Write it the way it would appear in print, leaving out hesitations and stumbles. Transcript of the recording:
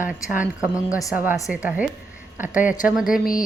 छान खमंग असा वास येत आहे. आता याच्यामध्ये मी